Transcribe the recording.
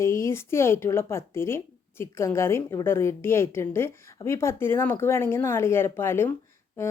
Tasty ആയിട്ടുള്ള പത്തിരി chicken കറിയും ഇവിടെ റെഡി ആയിട്ടുണ്ട്. അപ്പോൾ ഈ പത്തിരി നമുക്ക് വേണമെങ്കിൽ നാളികേരപ്പാലും